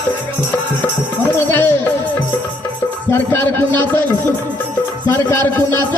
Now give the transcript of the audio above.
बरोबर आहे. सरकार कुणाचं? सरकार कुणाचं?